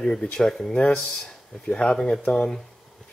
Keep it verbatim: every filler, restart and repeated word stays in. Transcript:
You would be checking this if you're having it done. If